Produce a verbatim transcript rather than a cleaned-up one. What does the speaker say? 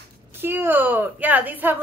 Cute. Yeah, these have